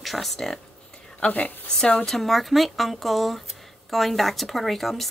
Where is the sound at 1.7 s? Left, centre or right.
Centre.